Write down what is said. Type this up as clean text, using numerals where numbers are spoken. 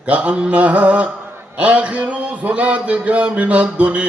কাআন্নাহা আখিরু সালাতিকা মিনাদ দুনিয়া।